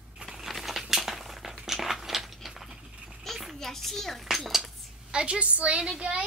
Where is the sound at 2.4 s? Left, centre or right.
Centre.